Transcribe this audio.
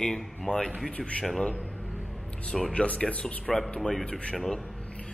In my YouTube channel. So just get subscribed to my YouTube channel.